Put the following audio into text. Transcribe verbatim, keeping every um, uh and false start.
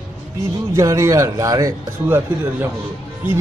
ပြည်သူကြားတွေကလာတဲ့အစိုးရဖြစ်တဲ့အတွက်ကြောင့်မို့လို့ပြည်